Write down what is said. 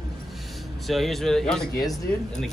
So here's what You on the Giz, dude? In the